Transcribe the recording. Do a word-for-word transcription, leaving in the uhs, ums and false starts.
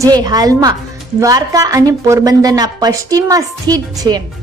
જે હાલમાં દ્વારકા અને પોરબંદરના પશ્ચિમમાં સ્થિત છે.